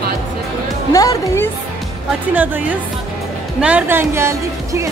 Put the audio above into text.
Neredeyiz? Atina'dayız. Nereden geldik?